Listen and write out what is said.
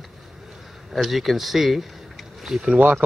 As you can see, you can walk